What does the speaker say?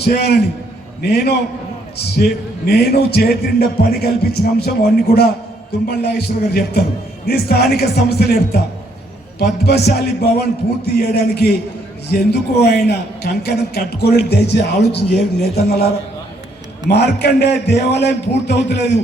చేయాలని నేను చేతి నిండా పని కల్పించిన అంశం అన్ని కూడా తుమ్మల నాగేశ్వర గారు చెప్తారు. నేను స్థానిక సంస్థలు చెప్తా. పద్మశాలి భవన్ పూర్తి చేయడానికి ఎందుకు ఆయన కంకణం కట్టుకోలేదు? దయచేసి ఆలోచన చేయరు నేతన్నలారా. మార్కండేయ దేవాలయం పూర్తి అవుతలేదు.